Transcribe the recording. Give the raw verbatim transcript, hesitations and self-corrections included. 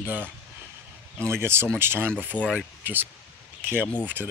uh, I only get so much time before I just can't move today.